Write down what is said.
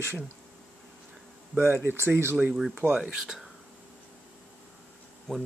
But it's easily replaced. One